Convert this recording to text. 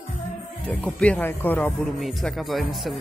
Copyright koro budu mít, tak já to tady musím.